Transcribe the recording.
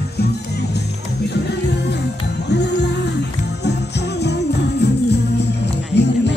ไงเนี่ยไม่